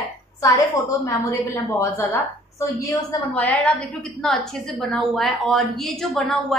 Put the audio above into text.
सारे photo memorable हैं बहुत ज्यादा। सो ये उसने बनवाया है, आप देख लो कितना अच्छे से बना हुआ है। और ये जो बना हुआ